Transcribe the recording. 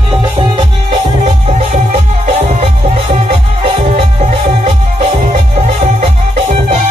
(no speech)